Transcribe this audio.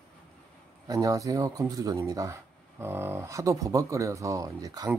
안녕하세요, 컴스루존입니다. 하도 버벅거려서 이제